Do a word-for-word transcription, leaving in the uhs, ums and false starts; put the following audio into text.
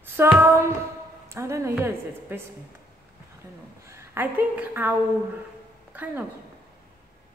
So I don't know. Here is it, basically. I don't know. I think I'll kind of.